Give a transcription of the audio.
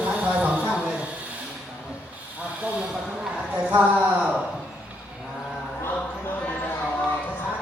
ท้ายทอยสองข้างเลย ก้มลงไปข้างหน้าหายใจเข้า ยกขึ้นหายใจออกช้าๆ